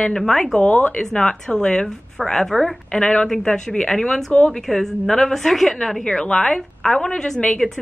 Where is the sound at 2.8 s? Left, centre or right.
Centre.